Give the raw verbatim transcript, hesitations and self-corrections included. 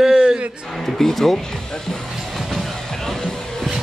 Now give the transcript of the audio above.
De beat erop.